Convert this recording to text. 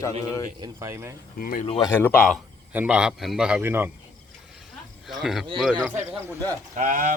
จังเลย เห็นไฟไหม ไม่รู้ว่าเห็นหรือเปล่า เห็นเปล่าครับ เห็นเปล่าครับพี่น้อง มืดเนาะ ไฟไปทางคุณเด้อ ครับ